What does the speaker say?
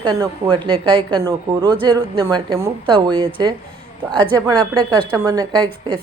અનોખું એટલે કાંઈક અનોખું રોજે રોજને માટે મૂકતા હોઈએ છીએ. તો આજે પણ આપણે કસ્ટમરને કાંઈક સ્પેશિયલ.